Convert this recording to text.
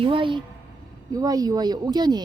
유아이, 유아이, 유아이, 옥연이.